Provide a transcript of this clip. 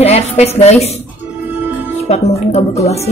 Airspace guys. Cepat mungkin kabur ke basi.